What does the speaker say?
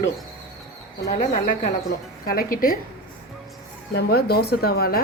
அதனால் நல்லா கலக்கணும். கலக்கிட்டு நம்ம தோசை தவாவில்.